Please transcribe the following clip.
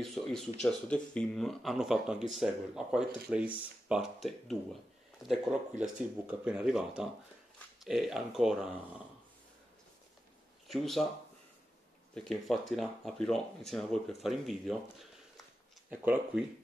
Visto il successo del film, hanno fatto anche il sequel, A Quiet Place parte 2. Ed eccola qui la steelbook appena arrivata, è ancora chiusa, perché infatti la aprirò insieme a voi per fare un video. Eccola qui.